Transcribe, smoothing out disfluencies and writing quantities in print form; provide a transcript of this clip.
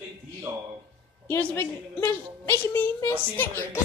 Big D dog. You're making me mistake.